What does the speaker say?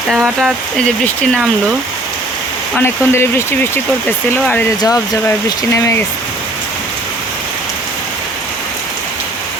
তা হঠাৎ এই যে বৃষ্টি নামলো, অনেকক্ষণ ধরে বৃষ্টি বৃষ্টি করতেছিল, আর এই যে ঝপ ঝপ বৃষ্টি নেমে গেছে।